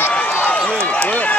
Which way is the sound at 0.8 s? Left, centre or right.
Left.